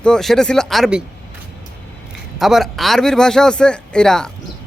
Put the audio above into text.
তো সেটা ছিল আরবি। আবার আরবির ভাষা হচ্ছে এরা।